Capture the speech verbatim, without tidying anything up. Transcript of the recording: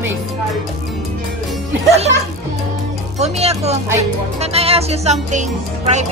Fumiya-kun, can I ask you something private?